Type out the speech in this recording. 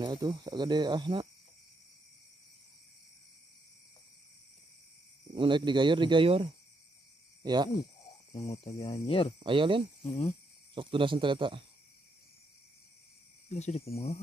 Nah tuh sagede ahna. Mun naik digayor digayor. Ya. Yang lagi anjir. Aya lin. Heeh. Sok tunasan eta. Geus di kumaha.